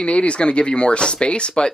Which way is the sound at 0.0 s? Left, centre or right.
Left.